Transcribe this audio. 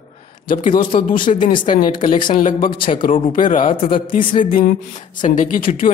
जबकि दोस्तों दूसरे दिन इसका नेट कलेक्शन लगभग 6 करोड़ रुपए रहा तथा तीसरे दिन संडे की छुट्टी।